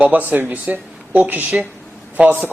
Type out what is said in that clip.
Baba sevgisi, o kişi fasık.